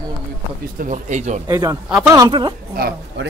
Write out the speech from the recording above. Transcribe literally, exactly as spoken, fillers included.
মোৰ মুখ্য পৃষ্ঠপোষক এইজন। এইজন। আপোনাৰ নামটো দাদা?